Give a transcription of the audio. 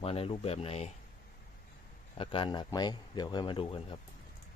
มาในรูปแบบไหน อาการหนักไหม เดี๋ยวค่อยมาดูกันครับ